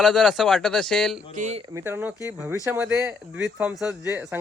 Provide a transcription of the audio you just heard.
मला जर असं वाटत असेल की मित्रांनो, की भविष्यामध्ये द्वित फार्मचं जे